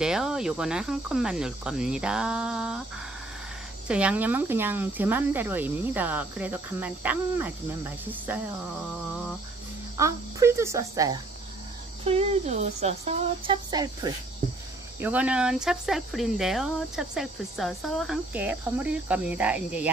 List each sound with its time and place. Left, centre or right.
0.0 s speech: centre
3.8 s speech: centre
9.9 s speech: centre